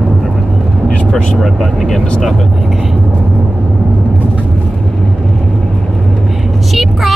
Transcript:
You just push the red button again to stop it. Okay. Sheep.